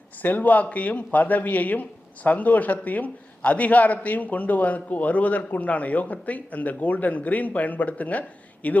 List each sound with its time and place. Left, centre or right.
0.2 s a man's voice: left